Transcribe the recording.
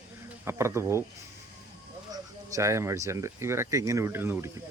അപ്പുറത്ത് പോവും, ചായ മേടിച്ചിട്ടുണ്ട്. ഇവരൊക്കെ ഇങ്ങനെ വീട്ടിലിരുന്ന് കുടിക്കും.